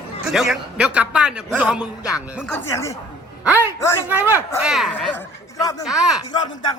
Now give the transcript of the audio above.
ขึ้นเสียง เดี๋ยวกลับบ้านเนี่ยกูยอมมึงทุกอย่างเลย มึงขึ้นเสียงดิ เฮ้ยยังไงวะแหม อีกรอบหนึง จ้า อีกรอบหนึงดัง